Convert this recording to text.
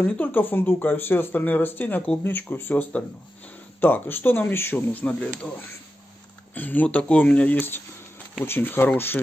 Не только фундук, а и все остальные растения, клубничку и все остальное. Так, и что нам еще нужно для этого? Вот такой у меня есть очень хороший.